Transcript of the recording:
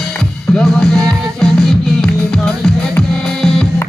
জগতে এসেন যিনি মানুষ।